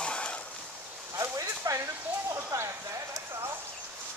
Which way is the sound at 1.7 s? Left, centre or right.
Right.